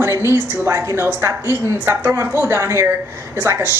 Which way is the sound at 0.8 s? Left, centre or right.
Right.